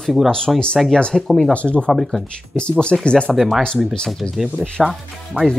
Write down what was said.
Configurações segue as recomendações do fabricante. E se você quiser saber mais sobre impressão 3D, vou deixar mais